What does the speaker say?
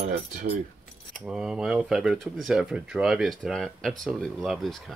Out too. Oh, my old favourite. I took this out for a drive yesterday. I absolutely love this car.